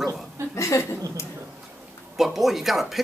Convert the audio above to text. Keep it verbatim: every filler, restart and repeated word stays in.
But boy, you gotta pick.